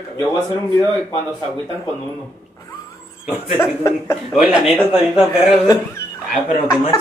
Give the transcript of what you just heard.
Yo voy a hacer un video de cuando se agüitan con uno. Oye, la neta está bien perra, güey. Ah, pero qué más.